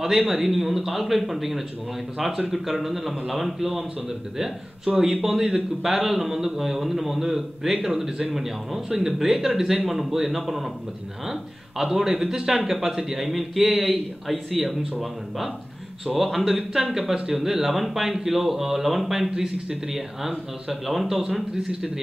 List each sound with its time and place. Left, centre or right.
0.3 s a man's voice: centre
11.8 s a man's voice: centre
19.3 s a man's voice: centre